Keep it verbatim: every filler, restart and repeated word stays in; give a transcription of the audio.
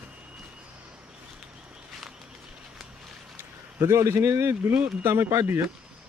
Berarti kalau di sini ini dulu ditanami padi ya?